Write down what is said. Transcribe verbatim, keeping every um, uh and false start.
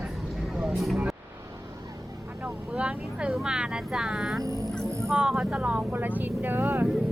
ขนมเบื้องที่ซื้อมานะจ๊ะ พ่อเขาจะลองคนละชิ้นเด้อ